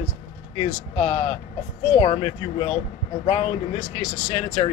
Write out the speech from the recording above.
Is a form, if you will, around, in this case, a sanitary